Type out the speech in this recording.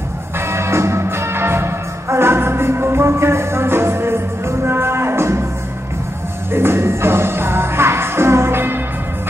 A lot of people walking on just little lines. It is just a hack.